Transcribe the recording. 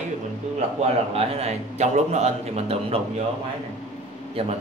Mình cứ lật qua lật lại thế này, trong lúc nó in thì mình đừng đụng vô máy này và mình.